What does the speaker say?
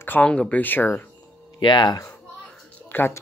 Conga Boucher. Yeah. Got.